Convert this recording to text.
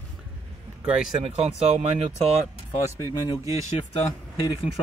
Grey center console, manual type, 5-speed manual gear shifter, heater control.